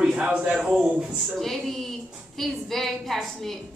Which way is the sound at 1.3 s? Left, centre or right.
Centre.